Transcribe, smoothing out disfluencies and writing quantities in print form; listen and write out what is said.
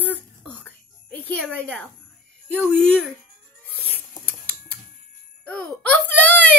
Okay, we can't right now. Yo, here. Oh, fly!